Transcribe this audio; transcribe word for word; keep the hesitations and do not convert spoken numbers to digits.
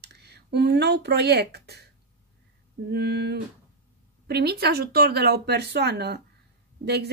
Un nou proiect. Primiți ajutor de la o persoană, de exemplu,